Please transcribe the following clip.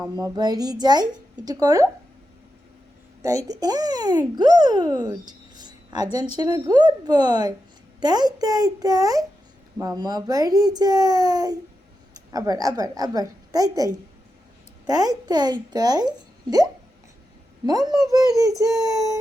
মামা বাড়ি যাই, একটু করো। তাই তো, হ্যাঁ, গুড আজান সোনা, গুড বয়। তাই তাই তাই মামা বাড়ি যাই। আবার আবার আবার, তাই তাই তাই তাই তাই দে, মামা বাড়ি যাই।